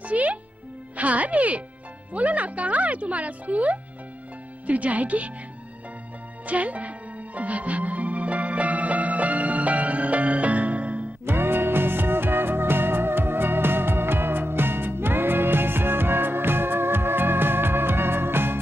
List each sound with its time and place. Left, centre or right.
0.1 s music: right
0.9 s a child's voice: right
6.4 s music: right
11.2 s music: right